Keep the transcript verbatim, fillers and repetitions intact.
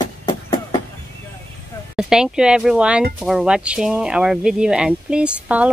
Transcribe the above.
Thank you everyone for watching our video and please follow.